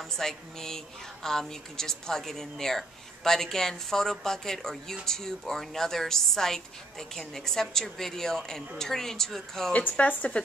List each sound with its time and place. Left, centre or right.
0.0 s a woman's voice: centre
9.8 s speech: left